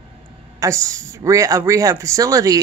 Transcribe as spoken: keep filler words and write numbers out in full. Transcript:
A, a rehab facility.